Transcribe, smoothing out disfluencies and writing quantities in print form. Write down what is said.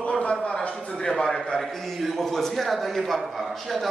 Ori Varvara, știți întrebarea care, că a fost Vera, dar e Varvara. Și iată.